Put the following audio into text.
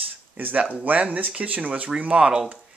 Is that when this kitchen was remodeled,